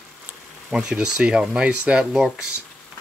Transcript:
I want you to see how nice that looks.